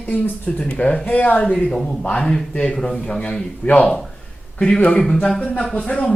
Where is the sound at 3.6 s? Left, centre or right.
Left.